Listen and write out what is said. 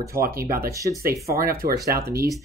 We're talking about that should stay far enough to our south and east.